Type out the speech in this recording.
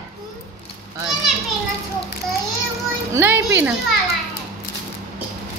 अच्छा। नहीं पीना।